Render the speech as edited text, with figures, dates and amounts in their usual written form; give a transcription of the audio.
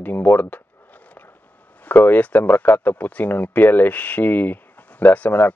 Din bord că este îmbrăcată puțin în piele și de asemenea.